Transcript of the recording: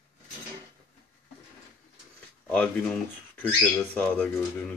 Albinomuz köşede sağda gördüğünüz.